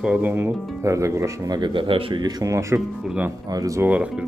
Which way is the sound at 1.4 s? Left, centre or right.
Right.